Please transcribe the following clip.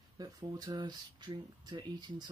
Look forward to eating.